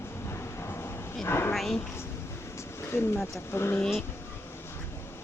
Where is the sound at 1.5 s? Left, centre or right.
Centre.